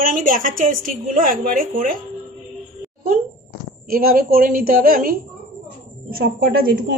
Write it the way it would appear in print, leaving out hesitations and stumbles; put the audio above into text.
আমি দেখাচ্ছি ওই স্টিকগুলো একবারে করে। দেখুন এভাবে করে নিতে হবে। আমি সব কটা যেটুকু।